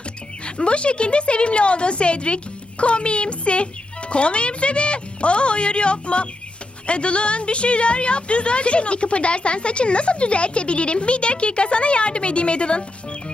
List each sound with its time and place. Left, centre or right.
0.4 s a woman's voice: left